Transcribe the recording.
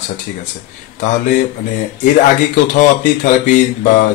আচ্ছা, ঠিক আছে। তাহলে মানে এর আগে কোথাও আপনি থেরাপি বা